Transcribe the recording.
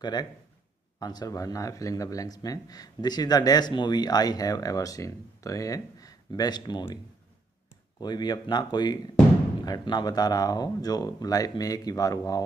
Correct answer भरना है filling the blanks में। This is the dash movie I have ever seen, तो ये बेस्ट मूवी। कोई भी अपना कोई घटना बता रहा हो जो लाइफ में एक ही बार हुआ हो।